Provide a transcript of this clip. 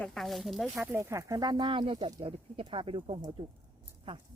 ตกต่างอย่างเห็นได้ชัดเลยค่ะ ข้างด้านหน้าเนี่ยจะเดี๋ยวพี่จะพาไปดูพวงหัวจุก ค่ะ